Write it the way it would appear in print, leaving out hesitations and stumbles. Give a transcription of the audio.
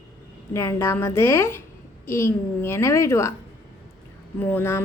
രണ്ടാമത് ഇങ്ങനെ വരിക. മൂന്നാമത്.